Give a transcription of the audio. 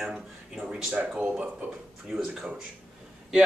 You know, reach that goal, but for you as a coach? Yeah.